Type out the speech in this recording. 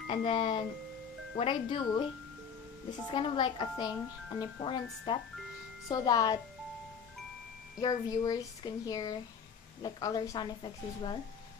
And then what I do, this is kind of like a thing, an important step, so that your viewers can hear like other sound effects as well.